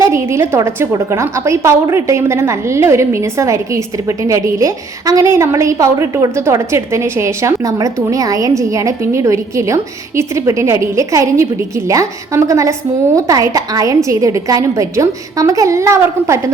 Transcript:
രീതിയിൽ തുടച്ച് കൊടുക്കണം. അപ്പോൾ ഈ പൗഡർ ഇട്ട് കഴിയുമ്പോൾ തന്നെ നല്ലൊരു മിനുസമായിരിക്കും ഇസ്തിരിപ്പെട്ടിന്റെ അടിയിൽ. അങ്ങനെ നമ്മൾ ഈ പൗഡർ ഇട്ട് കൊടുത്ത് തുടച്ചെടുത്തതിന് ശേഷം നമ്മൾ തുണി അയൺ ചെയ്യുകയാണെങ്കിൽ പിന്നീട് ഒരിക്കലും ഇസ്തിരിപ്പെട്ടിന്റെ അടിയിൽ കരിഞ്ഞു പിടിക്കില്ല. നമുക്ക് നല്ല സ്മൂത്തായിട്ട് അയൺ ചെയ്തെടുക്കാനും പറ്റും. നമുക്ക് എല്ലാവർക്കും പറ്റുന്ന.